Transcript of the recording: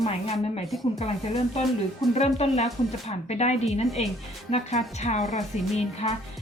ม่ๆงานใหม่ๆที่คุณกำลังจะเริ่มต้น หรือคุณเริ่มต้นแล้วคุณจะผ่านไปได้ดีนั่นเองนะคะ ชาวราศีมีนคะ